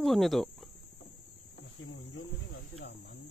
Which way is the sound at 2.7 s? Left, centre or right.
Left.